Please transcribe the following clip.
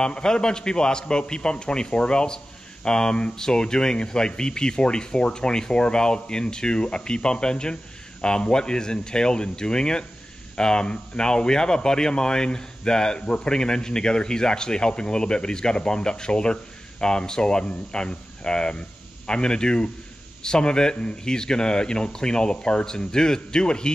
I've had a bunch of people ask about P-pump 24 valves. So doing like VP44 24 valve into a P-pump engine, what is entailed in doing it. Now we have a buddy of mine that we're putting an engine together. He's actually helping a little bit, but he's got a bummed up shoulder. So I'm gonna do some of it, and he's gonna, you know, clean all the parts and do what he